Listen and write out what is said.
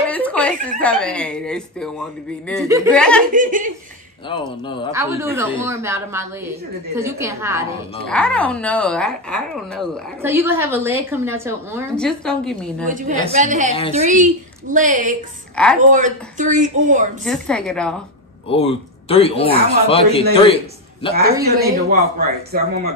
This question coming, hey, they still want to be niggas. I don't know. I would do the arm out of my leg because you can hide it. I don't know. I don't know. So you gonna have a leg coming out your arm? Just don't give me nothing. Would you rather have 3 legs or 3 arms? Just take it off. Oh, 3 arms. Fuck it. 3. No, I still need to walk right, so I'm on my.